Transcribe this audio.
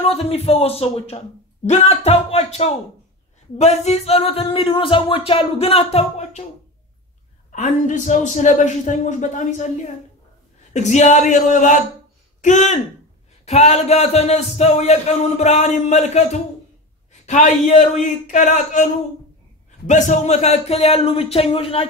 የሚፈወሱ ሰዎች አሉ፣ ግን አታውቋቸው። በዚህ ጸሎት የሚድኑ ሰዎች አሉ፣ ግን አታውቋቸው። አንድ ሰው ስለ በሽተኞች በጣም ይጸልያል። እግዚአብሔር ሆይ እባክህን ከአልጋ ተነስተው የቀኑን ብርሃን ይመልከቱ፣ ከአየሩ ይቀላቀሉ፣ በሰው መካከል ያሉ ብቸኞች ናቸው።